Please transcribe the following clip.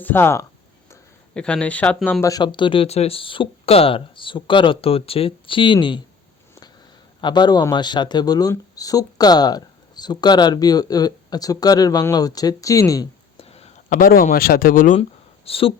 সা। এখানে 7 নাম্বার শব্দটি হচ্ছে সুক্কার। সুক্কার অর্থ হচ্ছে চিনি। আবারও আমার সাথে বলুন সুক্কার। সুক্কার আরবি, সুক্কারের বাংলা হচ্ছে চিনি। আবারও আমার সাথে বলুন।